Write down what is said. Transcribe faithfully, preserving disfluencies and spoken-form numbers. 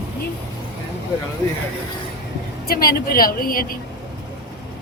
ચમ એનું પર રાવળું અહીંયાથી.